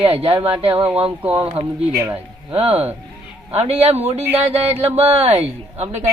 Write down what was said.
2000 માટે હવે આમ કો આમ સમજી લેવાય. હા, આપણે યાર મોડી ના જાય એટલે બસ આપણે.